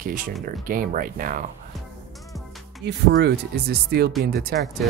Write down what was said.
In their game right now. If root is still being detected,